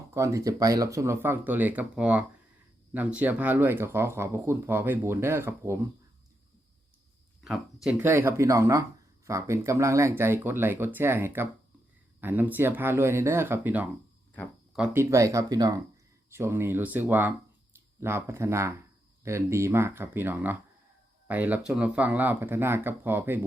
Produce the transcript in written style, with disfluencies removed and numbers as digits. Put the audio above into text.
ก่อนที่จะไปรับชมรับฟังตัวเลขกับพอนำเชียร์พารวยก็ขอขอบพระคุณพอไพบูลย์เด้อครับผม ครับเช่นเคยครับพี่น้องเนาะฝากเป็นกำลังแรงใจกดไลค์กดแชร์ให้กับน้ำเชียร์พารวยในเด้อครับพี่น้องครับก็ติดไว้ครับพี่น้องช่วงนี้รู้สึกว่าลาวพัฒนาเดินดีมากครับพี่น้องเนาะ ไปรับชมรับฟังลาวพัฒนากับพอไพบูลย์